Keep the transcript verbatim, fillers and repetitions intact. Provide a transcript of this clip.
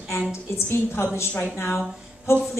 And it's being published right now. Hopefully.